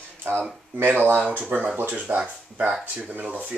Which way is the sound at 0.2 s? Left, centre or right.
Right.